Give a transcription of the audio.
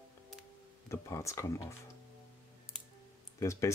The parts come off. There's